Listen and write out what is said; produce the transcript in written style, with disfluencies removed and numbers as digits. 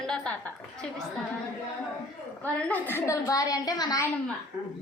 రెండో తాత చూపిస్తాను. మా రెండో తాతల భార్య అంటే మా నాయనమ్మ.